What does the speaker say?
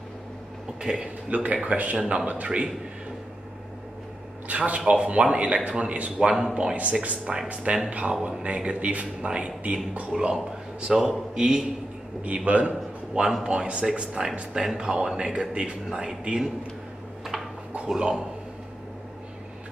Okay, look at question number 3. Charge of one electron is 1.6 times 10 power negative 19 coulomb. So E given 1.6 times 10 power negative 19 coulomb.